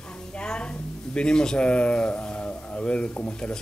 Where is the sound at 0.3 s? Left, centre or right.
Centre.